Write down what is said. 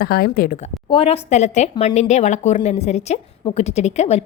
സഹായം തേടുക. ഓരോ സ്ഥലത്തെ മണ്ണിന്റെ വളക്കൂറിനനുസരിച്ച് മുക്കുറ്റിച്ചെടിക്ക്.